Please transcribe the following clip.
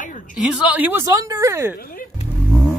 He was under it. Really?